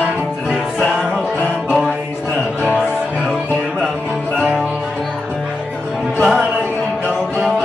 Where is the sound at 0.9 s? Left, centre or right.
Centre.